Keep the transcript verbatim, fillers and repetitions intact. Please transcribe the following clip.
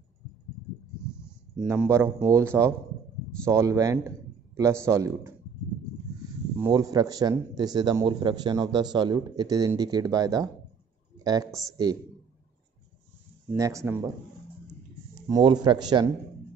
Number of moles of solvent plus solute. Mole fraction, this is the mole fraction of the solute, it is indicated by the X A. Next number, mole fraction.